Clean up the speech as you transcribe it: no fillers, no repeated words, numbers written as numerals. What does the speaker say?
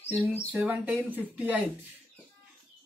In 1758.